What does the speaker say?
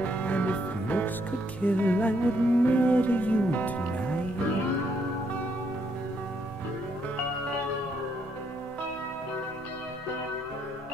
And if looks could kill, I would murder you tonight.